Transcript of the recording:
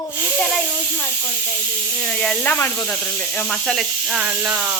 ಈ ಥರ ಯೂಸ್ ಮಾಡ್ಕೊತಾ ಇದೀವಿ. ಎಲ್ಲ ಮಾಡ್ಬೋದು ಅದರಲ್ಲಿ, ಮಸಾಲೆ ಎಲ್ಲ.